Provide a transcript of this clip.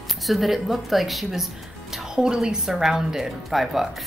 so that it looked like she was totally surrounded by books.